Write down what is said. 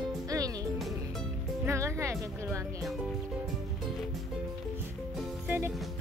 海に流されてくるわけよ。それで。